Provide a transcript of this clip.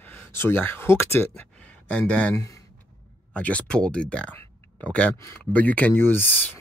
So I hooked it and then I just pulled it down, okay? But you can use